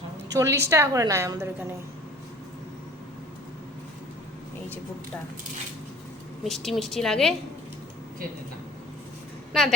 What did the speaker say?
40 টাকা করে নেয় আমাদের এখানে। এই যে ভুট্টা, মিষ্টি মিষ্টি লাগে না।